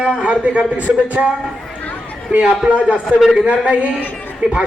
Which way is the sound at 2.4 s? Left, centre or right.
Right.